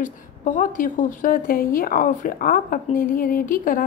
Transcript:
बहुत ही खूबसूरत है। ये आउटफिट आप अपने लिए रेडी करा।